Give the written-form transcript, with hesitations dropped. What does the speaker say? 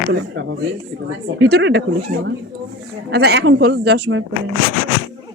একটা হবে, সেটা হলো। ভিতরেটা খুলিস না মা। আচ্ছা, এখন খোল, যাওয়ার সময় পরে।